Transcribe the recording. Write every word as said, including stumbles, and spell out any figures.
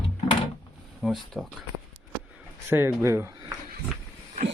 Ось так. Все якби.